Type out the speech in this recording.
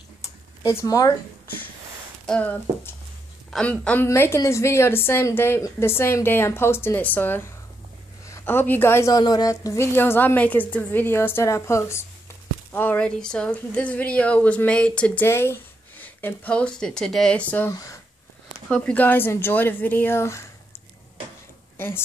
It's March. I'm making this video the same day I'm posting it, so I hope you guys all know that the videos I make is the videos that I post already. So this video was made today and posted today, so hope you guys enjoy the video. And